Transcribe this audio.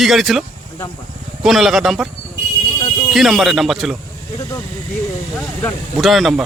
কি গাড়ি ছিল? ডাম্পার। কোন এলাকার ডাম্পার? কি নাম্বারের ডাম্পার ছিল? এটা তো ভুটানের। ভুটানের নাম্বার।